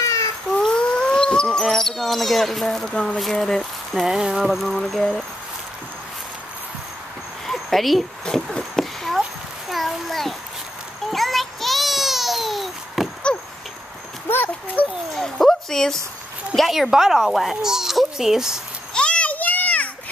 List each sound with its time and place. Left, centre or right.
0.0 s babbling: left
0.6 s wail: centre
1.6 s a child's voice: centre
2.9 s speech: centre
3.2 s a child's voice: centre
4.1 s a child's voice: centre
7.4 s a sound: centre
9.7 s a child's voice: centre
11.1 s a sound: centre
14.3 s horse: left
15.1 s a sound: centre
16.5 s a child's voice: centre
18.9 s children playing: centre